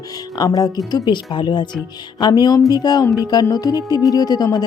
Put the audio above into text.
আমরা কিন্তু বেশ ভালো আছি। আমি অম্বিকা, অম্বিকার নতুন একটি ভিডিওতে তোমাদের।